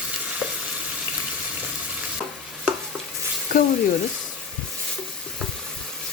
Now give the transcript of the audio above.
Kavuruyoruz.